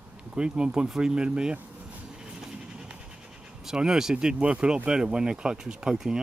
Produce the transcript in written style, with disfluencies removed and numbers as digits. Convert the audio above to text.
Agreed, 1.3 millimeter. So I noticed it did work a lot better when the clutch was poking